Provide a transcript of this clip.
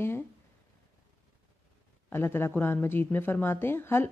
हैं। अल्लाह ताला कुरान मजीद में फरमाते हैं, हल।